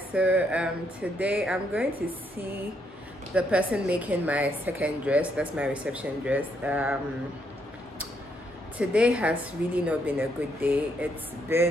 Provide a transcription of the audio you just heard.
So today I'm going to see the person making my second dress. That's my reception dress. Today has really not been a good day. It's been